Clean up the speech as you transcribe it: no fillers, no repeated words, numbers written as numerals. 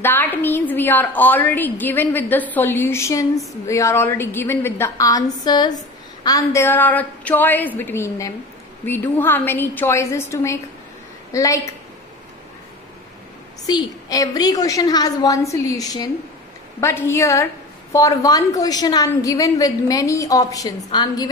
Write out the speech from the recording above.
That means we are already given with the solutions, we are already given with the answers, and there are a choice between them. We do have many choices to make. Like, see, every question has one solution, but here for one question I'm given with many options.